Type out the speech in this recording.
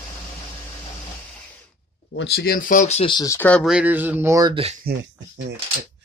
Once again, folks, this is Carburetors and More.